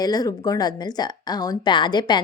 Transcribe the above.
ಎಲ್ಲ ರುಬ್ಕೊಂಡಾದ್ಮೇಲೆ ಒಂದು ಅದೇ ಪ್ಯಾನ್.